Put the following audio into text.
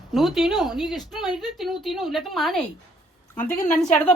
నువ్వు తిను, నీకు ఇష్టం అయితే తిను, తిను, లేకపోతే మానేయి. అంతేగాని నన్ను చెడద.